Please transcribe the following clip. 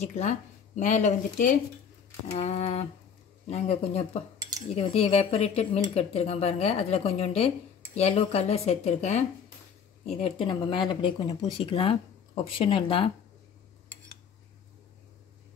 செஞ்சுக்கலாம். மேலே வந்துட்டு நாங்கள் கொஞ்சம் இது வந்து எவாப்பரேட்டட் மில்க் எடுத்துருக்கேன் பாருங்கள். அதில் கொஞ்சோண்டு எல்லோ கலர் சேர்த்துருக்கேன். இதை எடுத்து நம்ம மேலே அப்படியே கொஞ்சம் பூசிக்கலாம். ஆப்ஷனல் தான்.